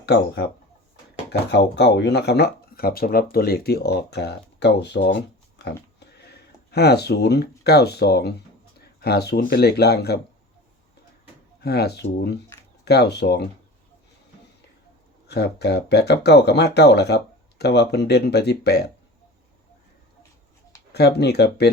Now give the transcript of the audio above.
9ครับ กับเขาเก้าอยู่นะครับเนาะครับสำหรับตัวเลขที่ออกกับ92ครับ5092 50เป็นเลขล่างครับ5092ครับกับ8กับ9กับมา9แหละครับถ้าว่าเพิ่นเด่นไปที่8ครับนี่ก็เป็น